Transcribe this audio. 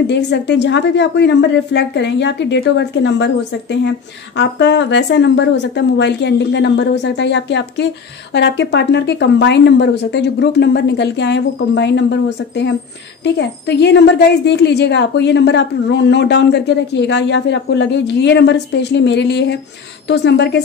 देख सकते हैं। जहाँ पे भी आपको ये नंबर रिफ्लेक्ट करें, या आपके date of birth के नंबर हो सकते हैं, आपका वैसा नंबर हो सकता है, मोबाइल के एंडिंग का नंबर हो सकता है, या आपके आपके और आपके पार्टनर के कंबाइंड नंबर हो सकते हैं, जो ग्रुप नंबर निकल के आए हैं वो कंबाइंड नंबर हो सकते हैं, ठीक है। तो ये नंबर गाइस देख लीजिएगा, आपको ये नंबर आप नोट डाउन करके रखिएगा, या फिर आपको लगे ये नंबर स्पेशली मेरे लिए है तो उस नंबर के।